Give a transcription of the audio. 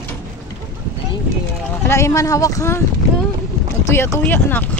Thank you. Hala, Iman, hawak ha. Nagtuya-tuya, anak.